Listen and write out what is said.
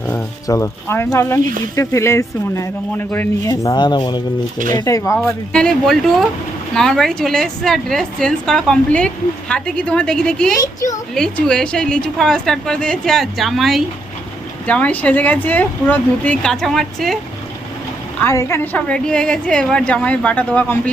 হ্যাঁ চলো। আমি ভাবলাম কি গিফটটা ফেলে এসেছি মনে হয়, তো মনে করে নিয়ে এসেছি। না না, মনে করে নিয়ে চলে। এটাই বাবা। তাহলে বল্টু মামার বাড়ি চলে এসেছে আর ড্রেস চেঞ্জ করা কমপ্লিট। হাতে কি তোমার দেখি দেখি লিচু, এসে লিচু খাওয়া স্টার্ট করে দিয়েছে। আর জামাই জামাই সেজে গেছে পুরো, ধুতি কাঁচা মারছে। আর এখানে সব রেডি হয়ে গেছে, এবার জামাই বাটা দেওয়া কমপ্লিট।